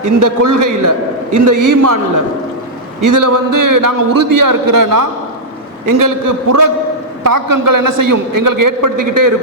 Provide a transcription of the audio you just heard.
இந்த கொள்கையில், இந்த ஈமான்ல, இதில் வந்து நாங்கள் உறுதியாக இருக்கிறோன்னா எங்களுக்கு புற தாக்கங்கள் என்ன செய்யும், எங்களுக்கு ஏற்படுத்திக்கிட்டே இருக்கும்.